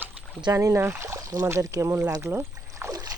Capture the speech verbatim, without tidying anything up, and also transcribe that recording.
জানি না তোমাদের কেমন লাগলো।